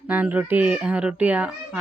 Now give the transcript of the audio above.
ನಾನು ರೊಟ್ಟಿ ರೊಟ್ಟಿ.